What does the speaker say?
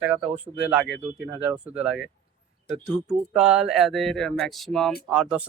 টাকা তো ওষুধে লাগে, 2-3 হাজার ওষুধে লাগে। তো টোটাল এদের ম্যাক্সিমাম 8-10।